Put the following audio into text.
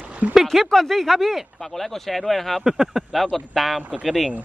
ปิดคลิปก่อนสิครับพี่ ฝากกดไลค์กดแชร์ด้วยนะครับ แล้วกดติดตามกดกระดิ่ง